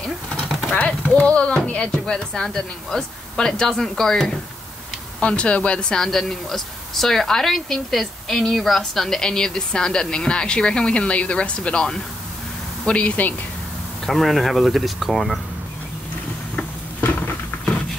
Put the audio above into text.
Right, all along the edge of where the sound deadening was, but it doesn't go onto where the sound deadening was. So I don't think there's any rust under any of this sound deadening, and I actually reckon we can leave the rest of it on. What do you think? Come around and have a look at this corner.